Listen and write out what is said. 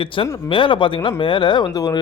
Kitchen. மேலே பார்த்தீங்கன்னா மேலே வந்து ஒரு